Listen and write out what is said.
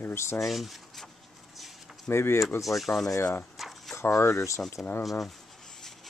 They were saying. Maybe it was like on a card or something. I don't know.